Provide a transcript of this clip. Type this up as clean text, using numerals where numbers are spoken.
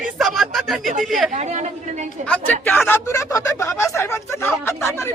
समानता त्यांनी दिली आहे. आमचे कानातुरत होते बाबासाहेबांचं नाव आता तरी.